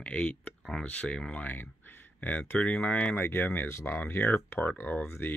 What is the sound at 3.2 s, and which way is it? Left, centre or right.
Speech, left.